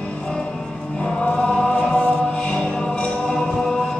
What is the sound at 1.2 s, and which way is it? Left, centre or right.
Chant, centre.